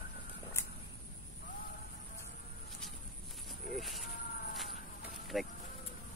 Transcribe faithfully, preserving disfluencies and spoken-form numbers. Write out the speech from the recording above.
Ih. Trek.